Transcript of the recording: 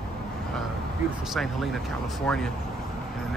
Beautiful St. Helena, California. And